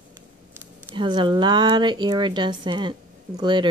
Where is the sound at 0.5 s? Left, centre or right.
Centre.